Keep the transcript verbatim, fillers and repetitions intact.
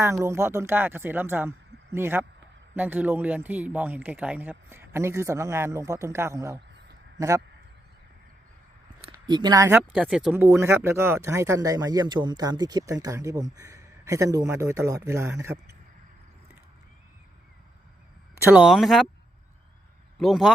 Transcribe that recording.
างโรงเพาะต้นกล้าเกษตรล่ำซำนี่ครับ นั่นคือโรงเรือนที่มองเห็นไกลๆนะครับ อันนี้คือสำนักงานโรงเพาะต้นกล้าของเรา นะครับ อีกไม่นานครับจะเสร็จสมบูรณ์นะครับ แล้วก็จะให้ท่านใดมาเยี่ยมชมตามที่คลิปต่างๆ ที่ผม ให้ท่านดูมาโดยตลอดเวลานะครับ ฉลองนะครับ โรงเพาะ